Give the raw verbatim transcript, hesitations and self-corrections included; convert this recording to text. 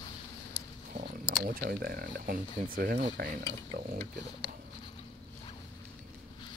こんなおもちゃみたいなんで本当に釣れるのかいなと思うけど。